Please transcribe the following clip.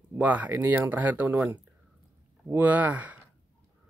Wah, ini yang terakhir teman-teman. Wah.